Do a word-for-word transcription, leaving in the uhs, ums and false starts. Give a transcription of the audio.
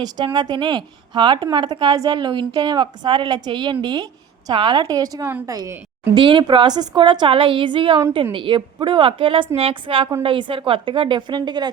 ఇష్టంగా తినే హాట్ మడత కాజాలు ఇంట్లోనే ఒక్కసారి ఇలా చెయ్యండి, చాలా టేస్ట్గా ఉంటాయి. దీని ప్రాసెస్ కూడా చాలా ఈజీగా ఉంటుంది. ఎప్పుడు ఒకేలా స్నాక్స్ కాకుండా ఈసారి కొత్తగా డిఫరెంట్గా ఇలా.